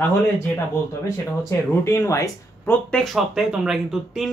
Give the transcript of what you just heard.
তাহলে যেটা বলতে হবে সেটা হচ্ছে রুটিন ওয়াইজ প্রত্যেক সপ্তাহে তোমরা কিন্তু 3।